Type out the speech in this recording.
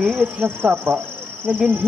Liit nga sapa nga.